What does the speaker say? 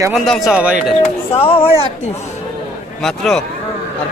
কেমন দাম চাওয়া ভাই এটার? চাওয়া ভাই 38। মাত্র? আর।